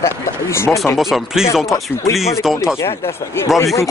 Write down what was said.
Bossman, please don't touch me. Please don't touch me. Bruv, you can.